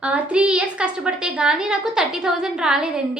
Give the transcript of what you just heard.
3 years కష్టపడితే కానీ నాకు 30,000 రాలేదండి.